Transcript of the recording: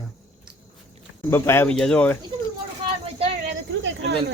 બપ્પા આવી ગયા જો હવે. એટલું બધું મોડું ખાવાનું હોય, 3 વાગે થોડું કઈ ખાવાનું.